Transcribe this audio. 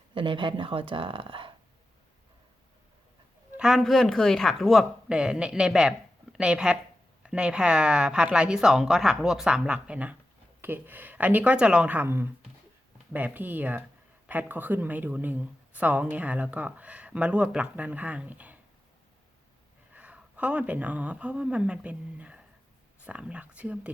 แต่ในแพทนะเขาจะ ท่านเพื่อนเคยถักรวบในแบบในแพทในแพพัดลายที่สองก็ถักรวบสามหลักไปนะโอเค อันนี้ก็จะลองทำ แบบที่ แพทเขาขึ้นมาให้ดูหนึ่งสองเนี่ยค่ะ แล้วก็มารวบหลักด้านข้างนี่ เพราะมันเป็นอ๋อเพราะว่ามันเป็น สามหลักเชื่อมติด